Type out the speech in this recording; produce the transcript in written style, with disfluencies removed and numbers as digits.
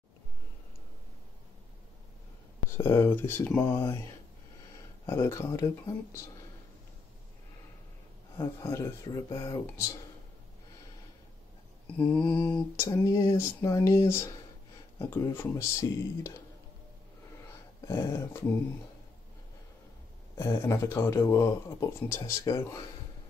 So this is my avocado plant. I've had her for about 10 years, 9 years. I grew from a seed, from an avocado I bought from Tesco.